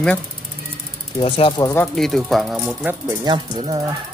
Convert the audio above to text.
Thì xe phù hợp các bác đi từ khoảng 1m75 đến.